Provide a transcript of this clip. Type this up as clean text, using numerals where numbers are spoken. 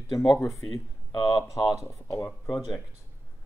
Demography part of our project.